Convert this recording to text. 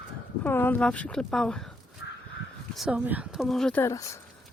O, dwa przyklepały sobie. To może teraz.